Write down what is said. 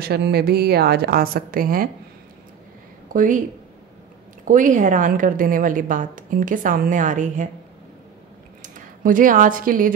में भी ये आज आ सकते हैं। कोई हैरान कर देने वाली बात इनके सामने आ रही है। मुझे आज के लिए।